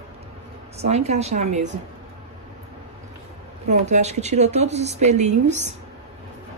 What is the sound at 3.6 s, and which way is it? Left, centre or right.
Speech, right.